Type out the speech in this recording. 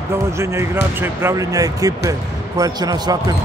Dovođenja igrača i pravljenja ekipe koja će na svakoj